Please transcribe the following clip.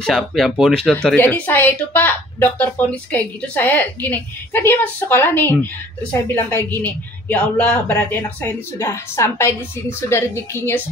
Siapa yang vonis dokter itu? Jadi saya itu Pak, dokter vonis kayak gitu, saya gini, kan dia masih sekolah nih. Terus saya bilang kayak gini, ya Allah, berarti anak saya ini sudah sampai di sini, sudah rezekinya.